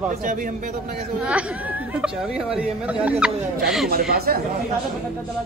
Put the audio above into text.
चाबी हम पे तो अपना कैसे हो जाएगा? चाबी हमारी जेब में तो जहाज कैसे उड़ जाएगा? चाबी तुम्हारे पास है?